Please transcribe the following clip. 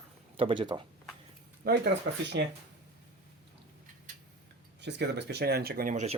To będzie to. No i teraz klasycznie wszystkie zabezpieczenia, niczego nie możecie.